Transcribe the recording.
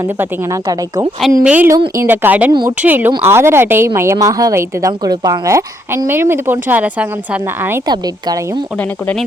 வந்து பார்த்திங்கன்னா கிடைக்கும். அண்ட் மேலும் இந்த கடன் முற்றிலும் ஆதார் அட்டையை மையமாக வைத்து தான் கொடுப்பாங்க. அண்ட் மேலும் இது போன்ற அரசாங்கம் சார்ந்த அனைத்து அப்டேட்களையும் உடனுக்குடனே.